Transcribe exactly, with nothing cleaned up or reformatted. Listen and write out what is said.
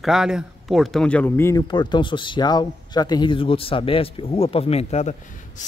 Calha, portão de alumínio, portão social, já tem rede de esgoto Sabesp, rua pavimentada.